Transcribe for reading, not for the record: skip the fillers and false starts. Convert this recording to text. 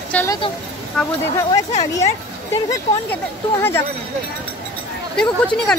चलो तो। अब वो देखा वो ऐसे आ गई यार, तेरे से कौन कहता है तू वहाँ जा, तेरे को कुछ नहीं करना।